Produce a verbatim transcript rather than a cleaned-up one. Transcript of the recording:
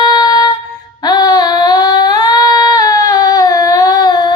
ಆ.